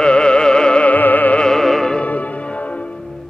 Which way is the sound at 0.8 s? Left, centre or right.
Left.